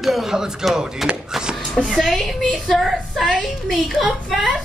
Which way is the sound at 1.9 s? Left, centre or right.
Centre.